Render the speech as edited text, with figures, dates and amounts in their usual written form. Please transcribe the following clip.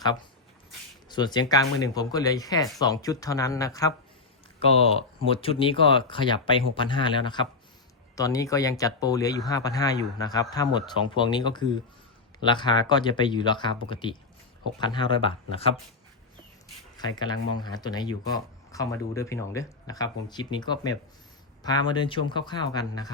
ครับ ส่วนเสียงกลางมือหนึ่งผมก็เหลือแค่ 2 ชุดเท่านั้นนะครับ ก็หมดชุดนี้ก็ขยับไป 6,500 แล้วนะครับ ตอนนี้ก็ยังจัดโปรเหลืออยู่ 5,500 อยู่นะครับ ถ้าหมด 2 พวงนี้ก็คือ ราคาก็จะไปอยู่ราคาปกติ 6,500 บาทนะครับ ใครกำลังมองหาตัวไหนอยู่ก็เข้ามาดูด้วยพี่น้องเด้อนะครับ ผมคลิปนี้ก็แบบพามาเดินชมคร่าวๆกันนะครับ